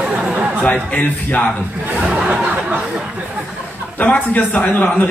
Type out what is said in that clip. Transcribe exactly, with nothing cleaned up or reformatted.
Seit elf Jahren. Da mag sich jetzt der ein oder andere